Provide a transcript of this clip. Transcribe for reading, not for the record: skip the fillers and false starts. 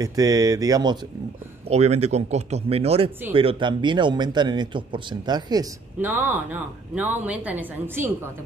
Digamos, obviamente con costos menores, pero también aumentan en estos porcentajes. No, no, no aumentan en un 5.